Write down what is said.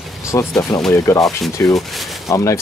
So that's definitely a good option too. And I've